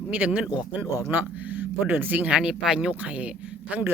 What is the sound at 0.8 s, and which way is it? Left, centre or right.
Speech, right.